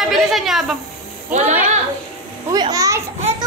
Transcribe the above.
Bilisan niya abang. Wala. Uwi. Guys, eto.